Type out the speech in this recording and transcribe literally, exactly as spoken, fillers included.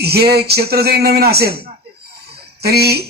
हे क्षेत्र जरी नवीन असेल तरी.